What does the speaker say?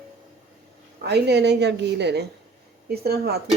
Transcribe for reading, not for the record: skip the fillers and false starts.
Oil ले लें या घी ले लें, इस तरह हाथ में।